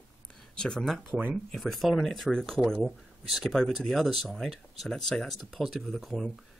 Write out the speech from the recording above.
So from that point, if we're following it through the coil, we skip over to the other side. So let's say that's the positive of the coil.